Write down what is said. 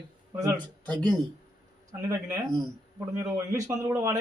Result? తగ్గింది. అన్ని తగ్గినాయి. ఇప్పుడు మీరు ఇంగ్లీష్ మందులు కూడా వాడే.